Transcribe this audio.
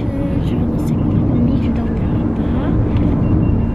Je reste avec ma famille, je dormirai pas.